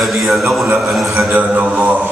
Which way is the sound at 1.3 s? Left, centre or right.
Right.